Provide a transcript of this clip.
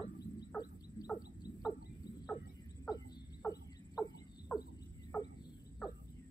(no speech)